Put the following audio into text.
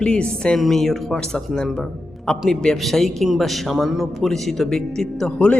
Please send me your WhatsApp number. আপনি ব্যবসায়ী কিংবা সামান্য পরিচিত ব্যক্তিত্ব হলে।